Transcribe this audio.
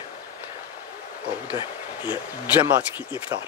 Ovdje je džematski iftar.